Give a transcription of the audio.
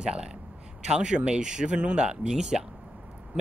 下来，尝试每10分钟的冥想。